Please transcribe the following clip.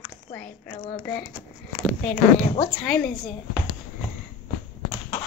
Play for a little bit. Wait a minute, what time is it?